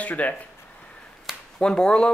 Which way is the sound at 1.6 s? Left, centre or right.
Centre.